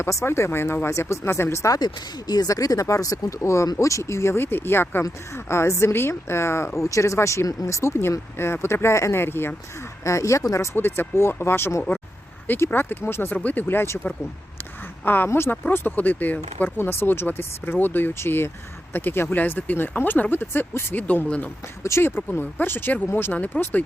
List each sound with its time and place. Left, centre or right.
0.0 s a woman's voice: left
2.3 s speech: left
5.5 s a woman's voice: left
6.7 s a woman's voice: left
9.2 s speech: left
10.0 s speech: left
10.8 s a woman's voice: left
13.3 s speech: left
15.0 s speech: left
21.2 s speech: centre
21.8 s speech: left